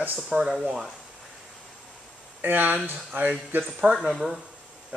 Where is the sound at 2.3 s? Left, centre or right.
Right.